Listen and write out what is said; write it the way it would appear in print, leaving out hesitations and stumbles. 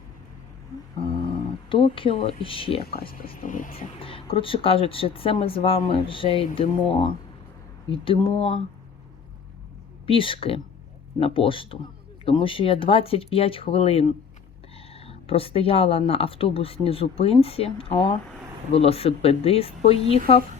Токіо і ще якась та столиця. Коротше кажучи, це ми з вами вже йдемо пішки на пошту, тому що я 25 хвилин простояла на автобусній зупинці. О, велосипедист поїхав.